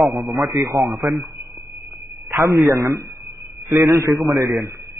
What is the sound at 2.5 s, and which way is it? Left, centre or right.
Speech, right.